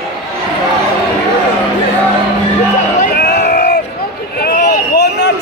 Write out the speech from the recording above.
One, not.